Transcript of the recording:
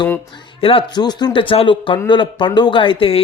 ఇలా చూస్తుంటే చాలు కన్నుల పండుగగా అయితే.